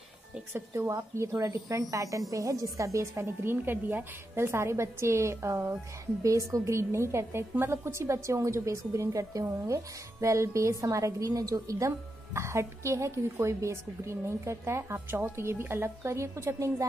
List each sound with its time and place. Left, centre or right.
0.5 s a woman's voice: right
0.8 s a woman's voice: right